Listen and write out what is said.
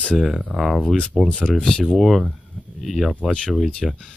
А вы спонсоры всего и оплачиваете.